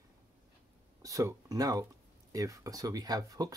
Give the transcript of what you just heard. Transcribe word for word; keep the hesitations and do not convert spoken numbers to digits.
So now if so we have hooks.